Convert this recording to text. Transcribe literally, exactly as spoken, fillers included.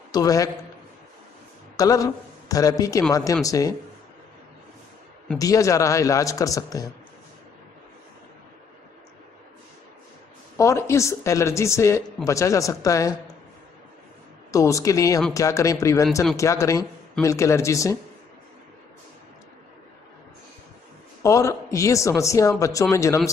तो वह colour therapy के माध्यम से दिया जा रहा इलाज कर सकते हैं। और इस एलर्जी से बचा जा सकता है, तो उसके लिए हम क्या करें, प्रिवेंशन क्या करें मिल्क एलर्जी से। और ये समस्या बच्चों में जन्म।